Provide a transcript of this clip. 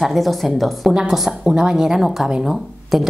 De dos en dos. Una cosa, una bañera no cabe, ¿no? Dentro.